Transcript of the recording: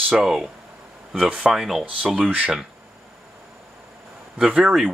So, the final solution. The very